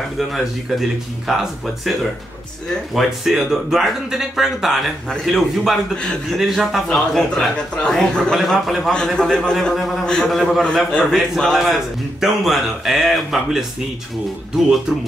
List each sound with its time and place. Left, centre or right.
0.3 s a man's voice: centre
2.7 s a man's voice: centre
8.9 s a man's voice: centre